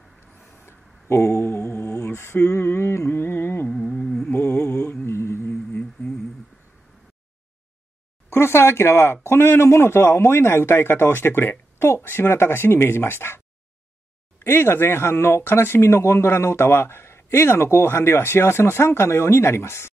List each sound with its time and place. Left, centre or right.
0.5 s humming: left
2.0 s a sound: left
3.9 s humming: centre
4.4 s mantra: left
8.3 s speech: left
14.4 s speech: left